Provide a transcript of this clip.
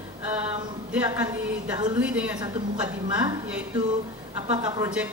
Dia akan didahului dengan satu mukadimah, iaitu apakah projek.